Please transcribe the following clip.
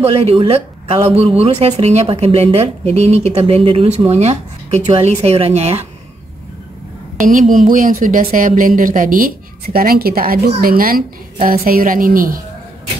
Boleh diulek. Kalau buru-buru saya seringnya pakai blender. Jadi ini kita blender dulu semuanya, kecuali sayurannya ya. Ini bumbu yang sudah saya blender tadi. Sekarang kita aduk dengan sayuran ini.